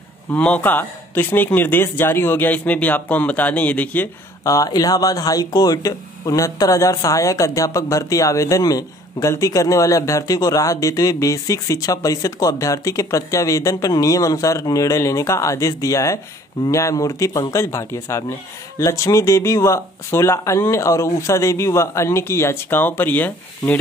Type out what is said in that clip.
मौका, तो इसमें एक निर्देश जारी हो गया। इसमें भी आपको हम बता दें, ये देखिए, इलाहाबाद हाई कोर्ट 69,000 सहायक अध्यापक भर्ती आवेदन में गलती करने वाले अभ्यर्थी को राहत देते हुए बेसिक शिक्षा परिषद को अभ्यर्थी के प्रत्यावेदन पर नियम अनुसार निर्णय लेने का आदेश दिया है न्यायमूर्ति पंकज भाटिया साहब ने। लक्ष्मी देवी व 16 अन्य और उषा देवी व अन्य की याचिकाओं पर यह निर्णय।